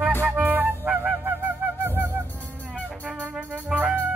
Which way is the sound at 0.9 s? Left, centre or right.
Centre.